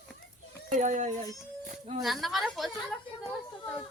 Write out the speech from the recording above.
রান্না করে প্রচুর লোক খেতে বসছে তো।